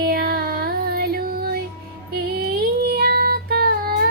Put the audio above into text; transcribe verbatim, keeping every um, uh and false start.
আলোয় এই আকাশ।